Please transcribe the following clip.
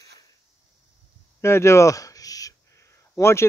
I'm going to do a, I want you